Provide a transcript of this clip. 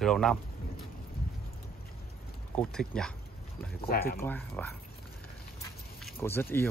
Từ đầu năm. Cô thích nhỉ? Đấy, cô thích quá. Vâng. Cô rất yêu.